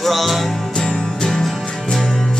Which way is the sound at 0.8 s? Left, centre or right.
Centre.